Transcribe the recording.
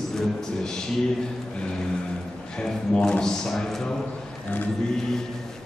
That she have monocycle and we.